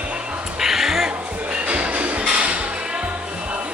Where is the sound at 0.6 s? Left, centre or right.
Centre.